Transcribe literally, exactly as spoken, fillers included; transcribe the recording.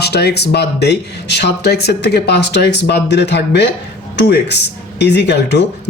পাঁচটা এক্স বাদ দেই, সাতটা এক্সের থেকে পাঁচটা এক্স বাদ দিলে থাকবে two x is equal to.